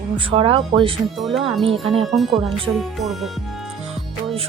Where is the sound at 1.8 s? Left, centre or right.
Right.